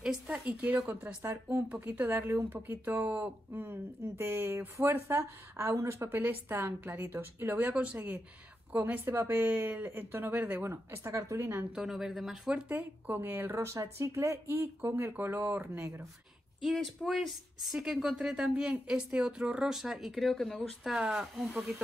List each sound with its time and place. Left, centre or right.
0.3 s a woman's voice: centre
11.7 s speech: centre
12.6 s speech: right
13.7 s speech: right
16.6 s a woman's voice: centre
20.8 s speech: centre